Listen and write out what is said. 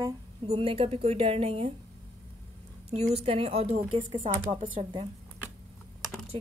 घूमने का भी कोई डर नहीं है। यूज़ करें और धो के इसके साथ वापस रख दें। ठीक।